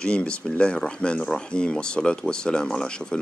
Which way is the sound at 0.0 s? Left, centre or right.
Centre.